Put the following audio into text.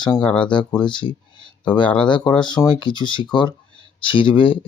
সঙ্গে আলাদা করেছি। তবে আলাদা করার সময় কিছু শিকড় ছিঁড়বে।